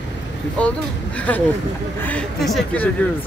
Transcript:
Oldu mu? Teşekkür ederim.